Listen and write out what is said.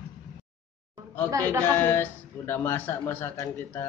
Oke guys, udah masak masakan kita.